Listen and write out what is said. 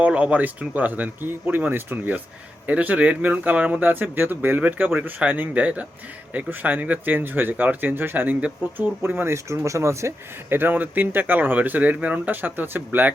Over stone করা আছে। দেন কি পরিমাণ স্টোন ভিউয়ার্স। এটা হচ্ছে রেড মেরুন কালারের মধ্যে আছে, যেহেতু ভেলভেট কাপড় একটু শাইনিং দেয়, এটা একটু শাইনিংটা চেঞ্জ হয়েছে, কালার চেঞ্জ হয়ে শাইনিং দেয়। প্রচুর পরিমাণে স্টোন বসানো আছে। এটার মধ্যে তিনটা কালার হবে, এটা হচ্ছে রেড মেরুনটার সাথে হচ্ছে ব্ল্যাক।